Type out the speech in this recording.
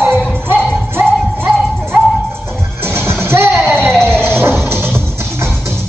Hey, hey, hey, hey.